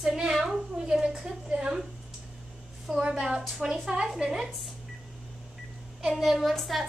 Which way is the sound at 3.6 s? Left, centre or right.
Centre.